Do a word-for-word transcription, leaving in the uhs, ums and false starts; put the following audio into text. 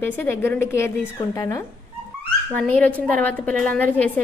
చెప్పేసి దగ్గరుండి కేర్ తీసుకుంటాను. వన్ ఇయర్ వచ్చిన తర్వాత పిల్లలందరూ చేసే.